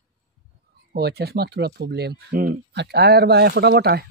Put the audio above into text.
ও, চশমা থোড়া প্রবলেম। আচ্ছা, আয় আর ভাই, ফটাফট আয়।